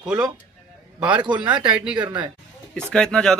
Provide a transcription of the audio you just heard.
खोलो, बाहर खोलना है, टाइट नहीं करना है। इसका इतना ज़्यादा।